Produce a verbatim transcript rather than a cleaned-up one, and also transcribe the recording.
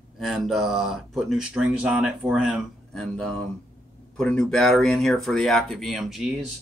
And uh, put new strings on it for him, and um, put a new battery in here for the active E M Gs.